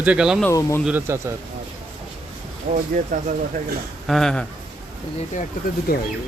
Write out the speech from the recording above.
যে গেলাম না ও মঞ্জুরের চাচার। ও যে চাচার বাসায় গেলাম। হ্যাঁ হ্যাঁ হ্যাঁ। এটা একটাতে দুটো হয়।